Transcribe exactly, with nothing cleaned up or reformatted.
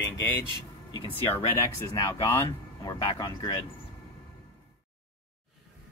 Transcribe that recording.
Engage. You can see our red X is now gone and we're back on grid.